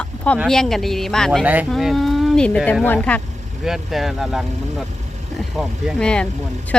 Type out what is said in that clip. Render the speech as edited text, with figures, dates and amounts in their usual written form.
พร้อมเพรียงกันดีๆ บ้านนี่ ม่วนเลย นี่เป็นแต่ม่วนคัก เຮືອນແຕ່ລະຫຼັງມັນແບບພ້ອມພຽງ ແມ່ນ ມ່ວນ.